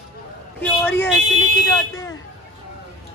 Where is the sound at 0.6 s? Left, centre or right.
Centre.